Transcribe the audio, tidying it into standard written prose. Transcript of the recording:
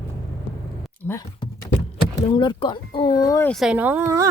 มา ลงรถก่อน โอ้ย ใส่เนาะ